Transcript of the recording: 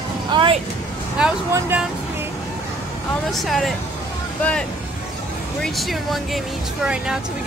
Alright, that was one down for me. I almost had it, but we're each doing one game each for right now till we